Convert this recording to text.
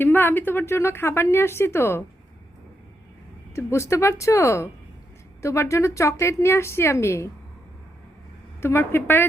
Simba, আমি তোমার জন্য খাবার নিয়ে আসছি তো, তুমি বুঝতে পারছো? তোমার জন্য চকলেট নিয়ে আসছি আমি, তোমার ফেভারিট।